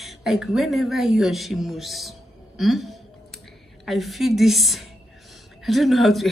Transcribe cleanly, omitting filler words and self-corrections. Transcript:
Like whenever he or she moves, I feel this, I don't know how to.